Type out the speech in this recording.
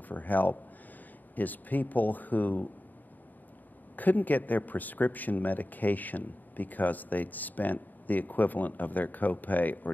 For help is people who couldn't get their prescription medication because they'd spent the equivalent of their copay or